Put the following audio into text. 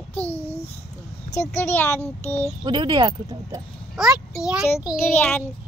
Chukri aunty. Udah, udah aku tak. Chukri aunty.